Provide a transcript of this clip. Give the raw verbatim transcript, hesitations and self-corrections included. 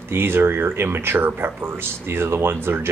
These are your immature peppers. These are the ones that are